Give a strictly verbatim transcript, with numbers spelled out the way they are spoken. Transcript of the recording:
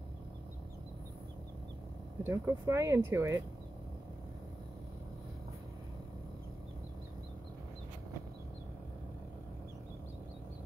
But don't go fly into it.